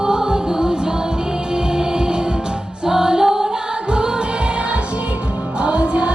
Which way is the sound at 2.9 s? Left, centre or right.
Centre.